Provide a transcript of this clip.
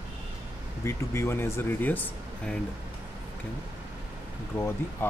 B to B1 as a radius, and can draw the arc.